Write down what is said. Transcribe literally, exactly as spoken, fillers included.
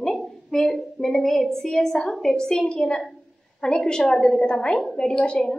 මේ මෙන්න මේ H C L සහ පෙප්සින් කියන අනෙක් විෂ වර්ග දෙක තමයි වැඩි වශයෙන්ම.